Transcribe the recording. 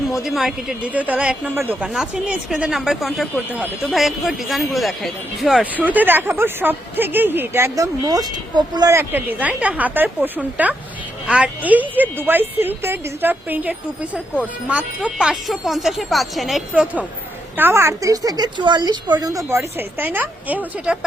মোদি মার্কেটের দ্বিতীয় তলা 1 নম্বর দোকান। না চিনলে স্ক্রিনের নাম্বার কন্ট্যাক্ট করতে হবে। তো ভাই, একবার ডিজাইনগুলো দেখাই দেন। শুরুতে দেখাবো সব থেকে হিট, একদম মোস্ট পপুলার একটা ডিজাইন, এটা হাতার পোষণটা। আর এই যে দুবাই সিল্কের ডিজিটাল প্রিন্টের টু পিসের কোর্স মাত্র 550-এ পাচ্ছেন এই প্রথম, তাও 38 থেকে 44 পর্যন্ত বডি সাইজ, তাই না? এ হচ্ছে এটা।